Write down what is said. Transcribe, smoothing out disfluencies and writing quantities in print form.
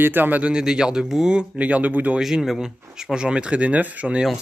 Propriétaire m'a donné des garde-boue, les garde-boue d'origine, mais bon, je pense que j'en mettrai des neufs. J'en ai en